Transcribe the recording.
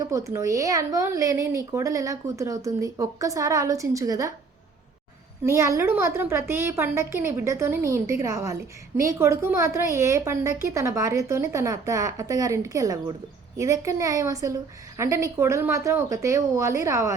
పోతున్నావు. ఏ అనుభవం లేని నీ కోడలు ఎలా కూతురవుతుంది? ఒక్కసారి ఆలోచించు కదా. నీ అల్లుడు మాత్రం ప్రతి పండక్కి నీ బిడ్డతోని నీ ఇంటికి రావాలి. నీ కొడుకు మాత్రం ఏ పండక్కి తన భార్యతోని తన అత్తగారింటికి వెళ్ళకూడదు. ఇది ఎక్కడ న్యాయం అసలు? అంటే నీ కోడలు మాత్రం ఒకతే పోవాలి రావాలి.